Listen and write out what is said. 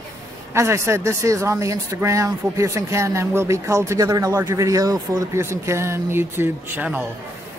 As I said, this is on the Instagram for Piercing Ken and will be culled together in a larger video for the Piercing Ken YouTube channel.